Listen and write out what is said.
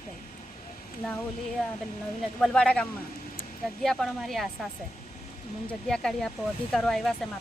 નાહુલી, આ પેલી નવી વલવાડા ગામમાં જગ્યા પણ અમારી આશા છે. મને જગ્યા કાઢી આપો. અધિકારો આવ્યા છે.